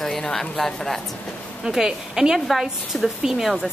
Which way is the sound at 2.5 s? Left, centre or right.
Centre.